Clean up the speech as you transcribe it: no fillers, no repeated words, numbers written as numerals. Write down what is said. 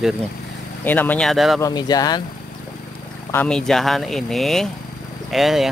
Ini namanya adalah Pamijahan. Pamijahan ini yang